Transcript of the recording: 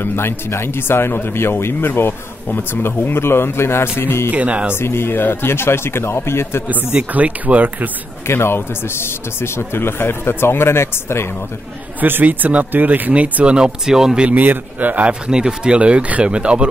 99 Design oder wie auch immer, wo man zu einem Hungerlöhnchen seine Dienstleistungen anbietet. Das sind die Clickworkers. Genau, das ist natürlich einfach das andere Extrem, oder? Für Schweizer natürlich nicht so eine Option, weil wir einfach nicht auf die Löhne kommen. Aber